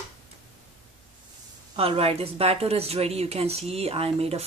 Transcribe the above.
Alright, this batter is ready. You can see I made a